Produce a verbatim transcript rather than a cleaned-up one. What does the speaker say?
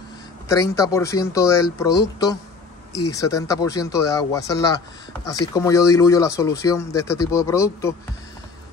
treinta por ciento del producto y setenta por ciento de agua. Esa es la, así es como yo diluyo la solución de este tipo de producto.